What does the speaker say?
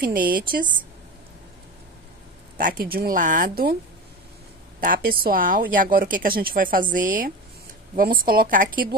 Alfinetes, tá? Aqui de um lado, tá, pessoal? E agora, o que que a gente vai fazer? Vamos colocar aqui do